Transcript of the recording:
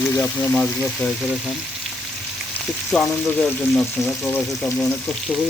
যদি আপনারা মাছগুলো ফ্রাই করে খান, একটু আনন্দ দেওয়ার জন্য। আপনারা প্রবাসে তো আমরা অনেক কষ্ট করি।